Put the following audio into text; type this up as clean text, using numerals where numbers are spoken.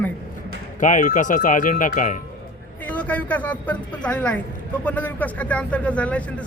नाही. काय विकासाचा अजेंडा काय? जो काही विकास आजपर्यंत पण झालेला आहे तो पण नगर विकास खात्याअंतर्गत झालेला आहे. शिंदे.